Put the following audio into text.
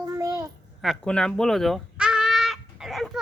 આખું નામ બોલો છો.